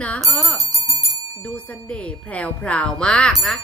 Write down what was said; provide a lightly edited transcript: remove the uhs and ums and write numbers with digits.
นะ ดูเสน่ห์แพรวๆมากนะ